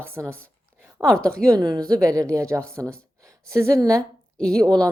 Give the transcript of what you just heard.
Artık yönünüzü belirleyeceksiniz. Sizinle iyi olan.